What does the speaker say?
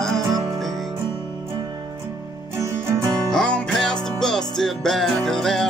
Pain. On past the busted back of that.